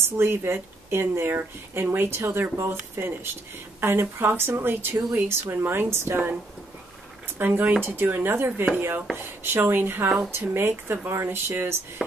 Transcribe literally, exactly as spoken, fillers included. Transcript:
Leave it in there and wait till they're both finished. In approximately two weeks when mine's done, I'm going to do another video showing how to make the varnishes.